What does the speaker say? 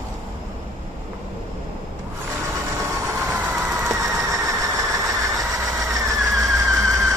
(no speech)